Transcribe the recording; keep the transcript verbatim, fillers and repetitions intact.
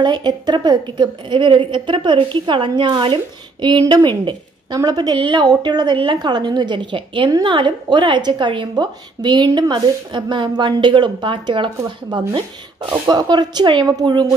എത്ര പെറുക്കി എത്ര പെറുക്കി കളഞ്ഞാലും വീണ്ടും ഉണ്ട്. നമ്മളിപ്പോൾ ഇതെല്ലാം ഓട്ടയുള്ളതെല്ലാം കളഞ്ഞെന്ന് വിചാരിക്കുക, എന്നാലും ഒരാഴ്ച കഴിയുമ്പോൾ വീണ്ടും അത് വണ്ടുകളും പാറ്റകളൊക്കെ വന്ന് കുറച്ച് കഴിയുമ്പോൾ പുഴുവും.